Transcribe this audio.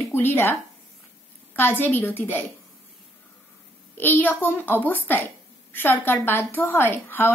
কুলিরা কাজে বিরতি দেয়। এই রকম অবস্থায় সরকার বাধ্য হয়।